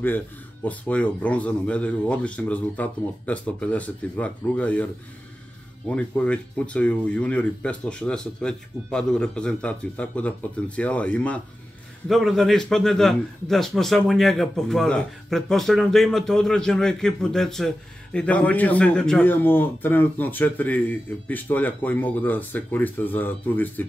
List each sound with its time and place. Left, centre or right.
0.7 s a man's voice: centre
5.9 s a man's voice: centre